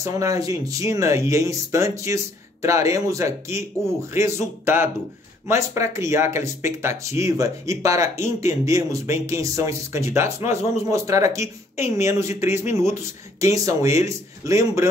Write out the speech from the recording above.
Na Argentina e em instantes traremos aqui o resultado. Mas para criar aquela expectativa e para entendermos bem quem são esses candidatos, nós vamos mostrar aqui em menos de 3 minutos quem são eles. Lembrando